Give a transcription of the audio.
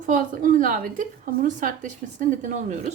Fazla un ilave edip hamurun sertleşmesine neden olmuyoruz.